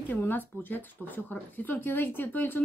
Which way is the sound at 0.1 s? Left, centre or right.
Left.